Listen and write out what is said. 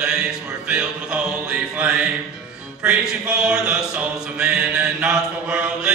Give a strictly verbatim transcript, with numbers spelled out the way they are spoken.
Days were filled with holy flame, preaching for the souls of men and not for worldly.